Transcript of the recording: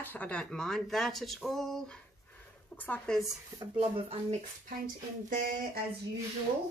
I don't mind that at all. Looks like there's a blob of unmixed paint in there as usual.